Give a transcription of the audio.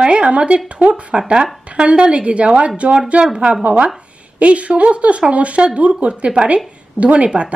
আমাদের ঠোঁট ফাটা, ঠান্ডা লেগে যাওয়া, জ্বর জ্বর ভাব হওয়া, এই সমস্ত সমস্যা দূর করতে পারে ধনেপাতা।